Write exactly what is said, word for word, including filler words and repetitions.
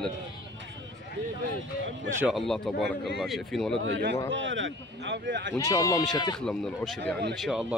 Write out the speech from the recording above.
ما شاء الله تبارك الله، شايفين ولدها يا جماعة، وإن شاء الله مش هتخلى من العشر يعني إن شاء الله.